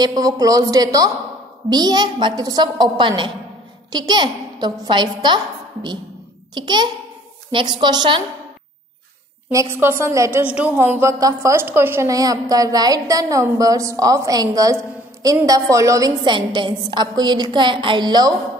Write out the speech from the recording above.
वो क्लोज्ड है तो बी है, बाकी तो सब ओपन है। ठीक है, तो 5 का बी। ठीक है, next question, let us do homework का फर्स्ट क्वेश्चन है आपका, write the numbers of angles in the following sentence. आपको ये लिखा है, I love.